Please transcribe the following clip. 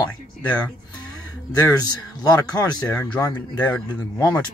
There's a lot of cars there and driving there. The Walmart's.